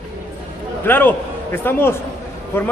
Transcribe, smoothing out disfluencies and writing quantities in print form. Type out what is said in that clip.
Claro, estamos formando.